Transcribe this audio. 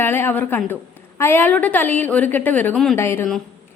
അവർ കണ്ടു. അയാളുടെ തലയിൽ ഒരു കെട്ട് വിറകുമുണ്ടായിരുന്നു.